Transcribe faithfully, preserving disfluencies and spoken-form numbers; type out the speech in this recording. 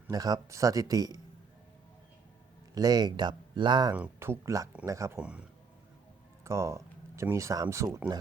นะครับ สถิติ เลขดับล่างทุกหลักนะครับผม ก็จะมี สาม สูตรนะ